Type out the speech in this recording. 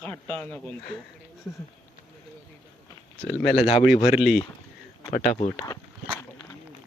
काटा ना कोणतो. चल मेला, झाबळी भरली फटाफट.